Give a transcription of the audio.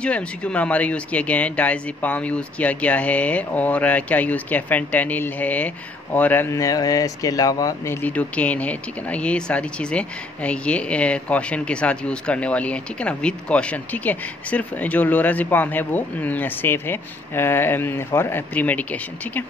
जो MCQ में हमारे यूज़ किए गए हैं, डायज़ेपाम यूज़ किया गया है और क्या यूज़ किया है, फेंटेनिल है और इसके अलावा लिडोकेन है, ठीक है ना। ये सारी चीज़ें ये कॉशन के साथ यूज़ करने वाली हैं, ठीक है ना, विद कॉशन, ठीक है। सिर्फ जो लोराज़ेपाम है वो सेफ है for pre medication, ठीक है।